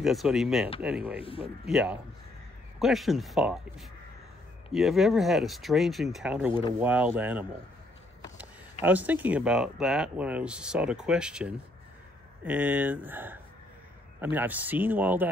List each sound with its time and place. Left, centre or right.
0.0 s speech: centre
1.2 s speech: left
1.7 s a man's voice: centre
8.8 s a man's voice: centre